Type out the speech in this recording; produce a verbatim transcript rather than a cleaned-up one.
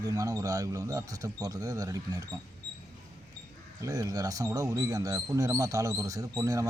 துல்லியமான ஒரு ஆய்வில் வந்து அடுத்த ஸ்டெப் போகிறதுக்கு இதை ரெடி பண்ணியிருக்கோம். இல்லை, இதில் ரசம் கூட உருகி அந்த பொன்னிறமாக தாளகத்தோடு சேர்த்து பொன்னிறமாக.